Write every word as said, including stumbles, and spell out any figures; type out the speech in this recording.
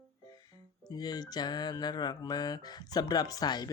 เย้จ้าน่ารักมากสำหรับสาย